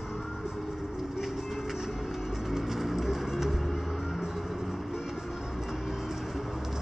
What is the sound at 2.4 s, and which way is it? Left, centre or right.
Music, centre.